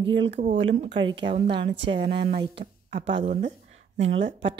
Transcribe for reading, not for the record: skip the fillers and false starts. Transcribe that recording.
രോഗികൾക്ക് പോലും കഴിക്കാവുന്നതാണ് ചേന എന്ന ഐറ്റം. അപ്പോൾ അതുകൊണ്ട് നിങ്ങൾ.